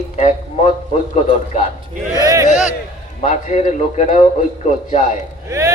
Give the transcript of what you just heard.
একমত ঐক্য দরকার। মাঠের লোকেরাও ঐক্য চায়।